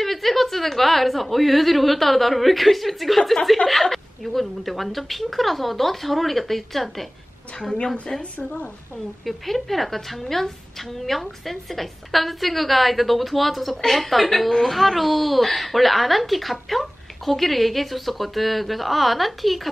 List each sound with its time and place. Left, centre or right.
0.0 s speech: centre
7.7 s a woman's voice: left
9.2 s speech: centre